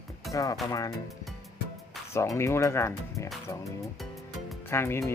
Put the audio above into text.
ก็ประมาณ 2 นิ้วแล้วกันเนี่ย2 นิ้ว ข้างนี้